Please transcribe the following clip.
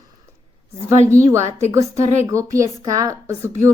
Zwaliła tego starego pieska z.